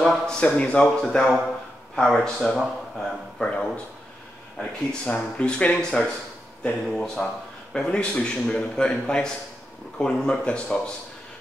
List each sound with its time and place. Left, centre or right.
0.0 s a man's voice: centre
0.5 s a man's voice: left; by 3.4 s centre
3.4 s a man's voice: centre